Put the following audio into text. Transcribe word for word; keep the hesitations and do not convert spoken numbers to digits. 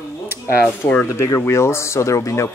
uh, for the bigger wheels, so there will be no